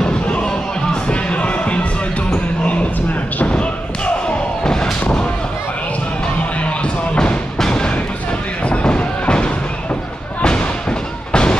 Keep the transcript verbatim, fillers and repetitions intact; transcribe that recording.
Almighty Santa both been so dominant in this match. I also have my money on Asylum.